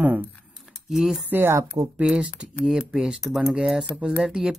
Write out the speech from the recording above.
इससे आपको पेस्ट, ये पेस्ट बन गया। सपोज that ये।